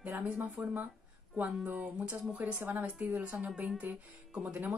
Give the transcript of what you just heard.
De la misma forma, cuando muchas mujeres se van a vestir de los años 20, como tenemos